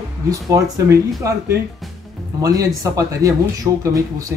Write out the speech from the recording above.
de esportes também. E claro, tem uma linha de sapataria muito show também que você